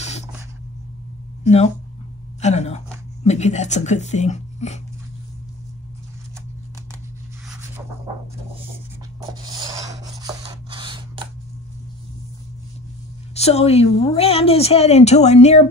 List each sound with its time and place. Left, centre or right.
2.4 s speech: left
10.2 s a sound: centre
13.3 s speech: centre